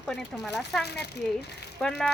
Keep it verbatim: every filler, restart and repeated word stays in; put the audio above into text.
तुम्हाला सांगण्यात येईल. पण.